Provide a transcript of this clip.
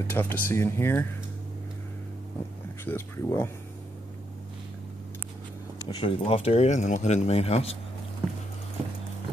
Tough to see in here. Oh, actually, that's pretty well. I'll show you the loft area and then we'll head in the main house.